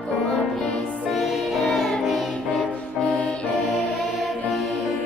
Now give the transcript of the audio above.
Og pris i evighet, i evighet.